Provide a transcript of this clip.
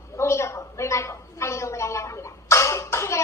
공기 좋고 물 맑고 살기 좋은 고장이라고 합니다. 그리고.